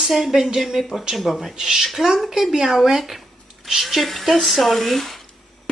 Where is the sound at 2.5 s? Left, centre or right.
Centre.